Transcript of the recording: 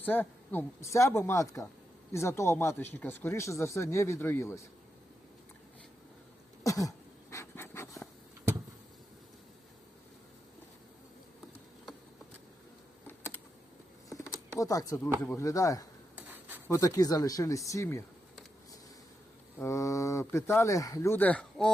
Все, ну, вся би матка із-за того маточника, скоріше за все, не відроїлась. Отак це, друзі, виглядає. Отакі залишились сім'ї. Питали люди, о,